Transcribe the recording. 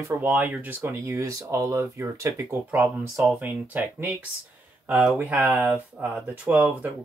For y, you're just going to use all of your typical problem-solving techniques. We have the 12 that we're